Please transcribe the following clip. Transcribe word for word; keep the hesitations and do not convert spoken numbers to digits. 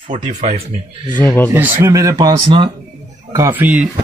Forty five में। इसमें मेरे पास ना काफी।